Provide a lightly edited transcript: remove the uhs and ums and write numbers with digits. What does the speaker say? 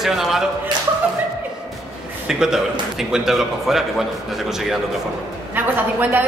Sea un avaro. 50 euros. 50 euros por fuera, que bueno, ya se conseguirán de otra forma. Me ha costado 50